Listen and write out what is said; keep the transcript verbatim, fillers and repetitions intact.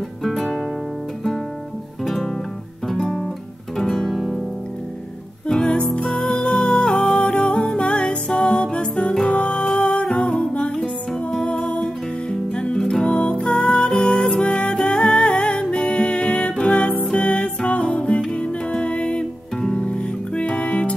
Bless the Lord, O my soul, bless the Lord, O my soul, and all that is within me, bless his holy name. Create